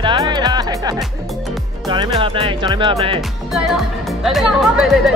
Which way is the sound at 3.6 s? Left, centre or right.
Centre.